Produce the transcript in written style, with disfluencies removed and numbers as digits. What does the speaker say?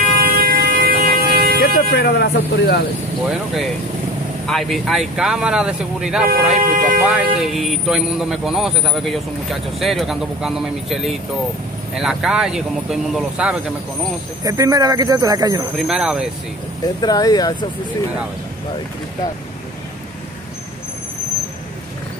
¿Qué te espera de las autoridades? Bueno, que hay cámaras de seguridad por ahí, por todas partes, y todo el mundo me conoce, sabe que yo soy un muchacho serio, que ando buscándome mi chelito en la calle, como todo el mundo lo sabe, que me conoce. ¿Es primera vez que te atracan yo? Primera vez, sí. Entra ahí a esa oficina. Primera vez. La de cristal.